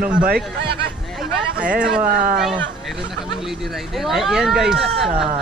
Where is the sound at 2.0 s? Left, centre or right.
Right.